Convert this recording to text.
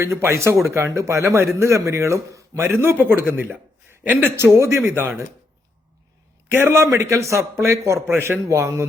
കഴിഞ്ഞ് പൈസ കൊടുക്കാണ്ട് പല മരുന്ന് കമ്പനികളും മരുന്നും ഇപ്പൊ കൊടുക്കുന്നില്ല. എന്റെ ചോദ്യം ഇതാണ്, കേരള medical supply corporation വാങ്ങുന്ന